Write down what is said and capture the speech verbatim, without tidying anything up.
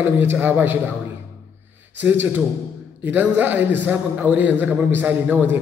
Malamin ya ce a ba shi da aure. Sai ce to idan za a yi lissafin aure yanzu kamar misali nawa zai.